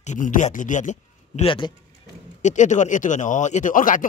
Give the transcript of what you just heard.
टिप्नु दुई हातले, दुई हातले, दुई हातले। यति यति गर्ने, यति गर्ने, यति अर्को हातले।